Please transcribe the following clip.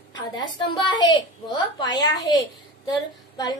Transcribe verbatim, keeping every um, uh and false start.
आधारस्तंभ आहे व पाया आहे. तर बाल.